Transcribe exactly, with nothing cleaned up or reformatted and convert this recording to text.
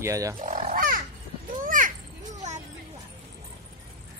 किया जा।